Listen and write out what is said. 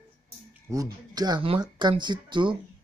Udah makan situ.